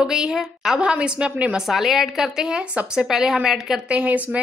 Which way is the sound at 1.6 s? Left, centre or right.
Centre.